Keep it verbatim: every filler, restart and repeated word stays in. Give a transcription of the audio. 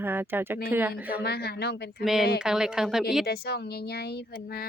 หาเจ้าจักเทื่อ แม่น เข้ามาหาน้องเป็นครั้ง แม่น แรก ครั้งแรกครั้งทำอิฐ เห็นแต่ช่องใหญ่ๆเพิ่นมา